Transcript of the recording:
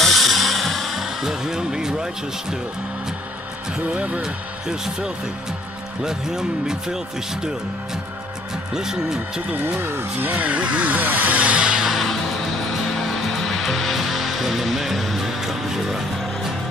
Righteous, let him be righteous still. Whoever is filthy, let him be filthy still. Listen to the words long written down when the man comes around.